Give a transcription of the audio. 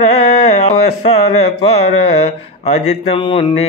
अवसर पर अजित मुनि।